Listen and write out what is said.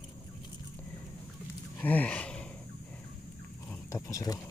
Mantap Mas Bro.